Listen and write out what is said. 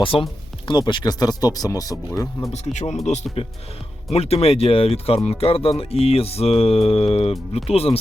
Кнопочка старт-стоп, само собою, на безключовому доступі. Мультимедіа від Harman Kardon і з Bluetooth.